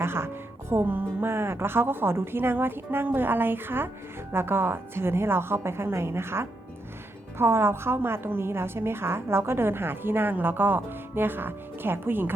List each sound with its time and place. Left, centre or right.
0.0 s a woman's voice: right